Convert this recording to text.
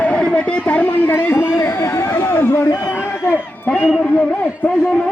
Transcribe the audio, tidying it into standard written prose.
பட்டி தர்மன் கணேஷ் மாடு.